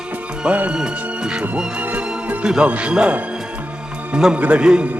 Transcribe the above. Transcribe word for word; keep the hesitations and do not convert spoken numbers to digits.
Память, ты же можешь, ты должна на мгновение.